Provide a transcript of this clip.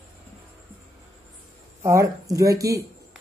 और जो है कि।